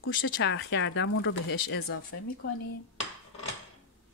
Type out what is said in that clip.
گوشت چرخ کردمون رو بهش اضافه می‌کنیم.